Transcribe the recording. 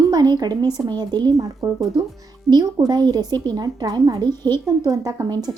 ತುಂಬಾ ಕಡಿಮೆ ಸಮಯದಲ್ಲಿ ಮಾಡ್ಕೊಳ್ಬೋದು. ನೀವು ಕೂಡ ಈ ರೆಸಿಪಿನ ಟ್ರೈ ಮಾಡಿ ಹೇಗಂತು ಅಂತ ಕಮೆಂಟ್.